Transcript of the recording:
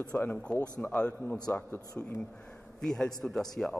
Zu einem großen Alten und sagte zu ihm: Wie hältst du das hier aus?